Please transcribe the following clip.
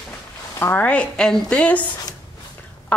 All right, and this